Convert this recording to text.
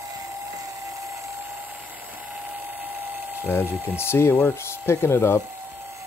So as you can see, it works picking it up.